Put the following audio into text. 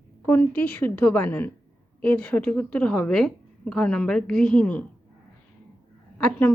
কোনটি শুদ্ধ বানান? এর সঠিক উত্তর হবে ঘ নম্বর গৃহিণী। 8 নম্বর।